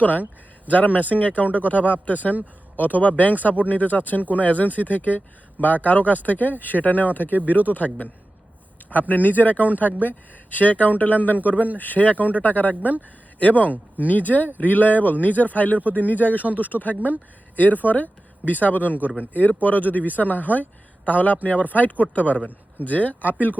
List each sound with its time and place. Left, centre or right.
0.7 s speech: left
7.3 s speech: right
8.9 s speech: left
11.3 s speech: right
11.8 s speech: left
13.7 s speech: right
14.1 s speech: left
18.9 s speech: right
19.2 s speech: left